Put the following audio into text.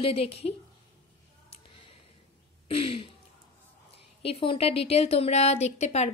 দেখি এই ফোনটার ডিটেল তোমরা দেখতে পারবে।